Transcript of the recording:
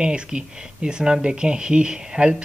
हैं इसकी। जिस तरह देखें, he help।